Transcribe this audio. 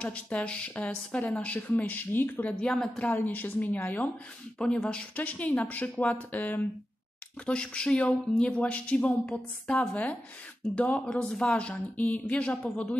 Też sferę naszych myśli, które diametralnie się zmieniają, ponieważ wcześniej na przykład ktoś przyjął niewłaściwą podstawę do rozważań i wieża powoduje,